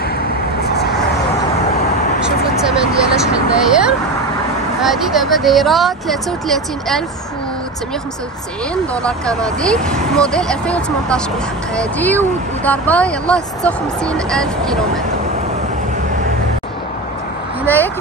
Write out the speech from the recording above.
شوفوا الثمن ديالها شحال داير. هذه دابا دايرة 33995 دولار كندي، موديل 2018 بالحق هذه، وضاربه يلاه 56000 كيلومتر. هنايا.